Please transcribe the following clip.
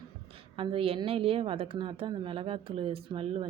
அந்த எண்ணெயிலேயே வதக்குனா தான் அந்த மிளகாத்தூள் ஸ்மெல்லு.